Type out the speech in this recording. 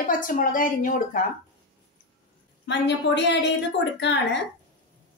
പച്ചമുളക് അരിഞ്ഞു കൊടുക്കാം. മഞ്ഞപ്പൊടി ആഡ് ചെയ്ത് കൊടുക്കാണ്.